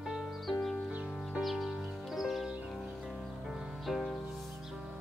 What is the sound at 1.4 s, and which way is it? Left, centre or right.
Music, centre.